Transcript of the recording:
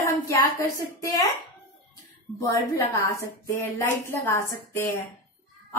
हम क्या कर सकते हैं? बल्ब लगा सकते हैं, लाइट लगा सकते हैं।